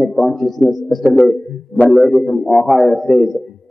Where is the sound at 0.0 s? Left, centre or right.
Centre.